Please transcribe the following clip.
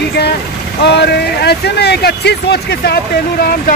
ठीक है। और ऐसे में एक अच्छी सोच के साथ तेलूराम।